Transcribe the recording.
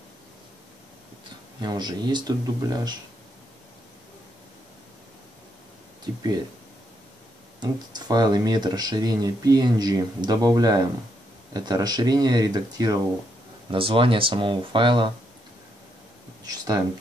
У меня уже есть тут дубляж. Теперь этот файл имеет расширение PNG. Добавляем это расширение, редактировал название самого файла. Ставим.